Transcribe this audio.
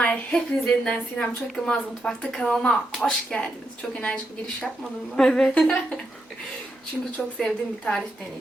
Hepiniz yeniden Sinem Çokyılmaz Mutfak'ta kanalıma hoş geldiniz. Çok enerjik bir giriş yapmadım mı? Evet. Çünkü çok sevdiğim bir tarif deneyeceğim.